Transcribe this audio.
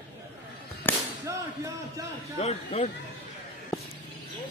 Good, good.